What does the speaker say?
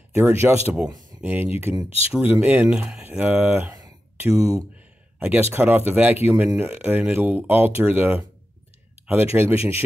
They're adjustable, and you can screw them in to, I guess, cut off the vacuum, and it'll alter how the transmission